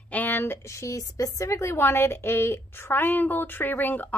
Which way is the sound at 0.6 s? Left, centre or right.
Left.